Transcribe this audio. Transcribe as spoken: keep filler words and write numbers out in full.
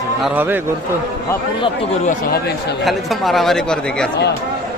আর হবে গরু তো? হ্যাঁ, পর্যাপ্ত গরু আছে, হবে ইনশাল্লাহ। খালি তো মারামারি করে দেখি আজকে। হ্যাঁ।